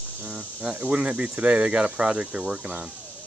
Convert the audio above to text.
It wouldn't it be today? They got a project they're working on.